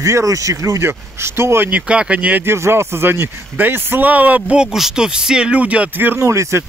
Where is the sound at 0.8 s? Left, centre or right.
Right.